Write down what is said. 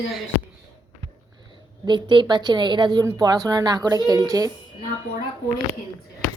দেখতেই পাচ্ছেন এরা দুজন পড়াশোনা না করে খেলছে। না, পড়া করে খেলছে।